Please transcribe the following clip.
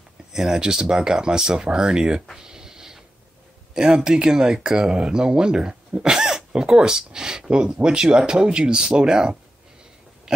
And I just about got myself a hernia. And I'm thinking like, no wonder. Of course. I told you to slow down.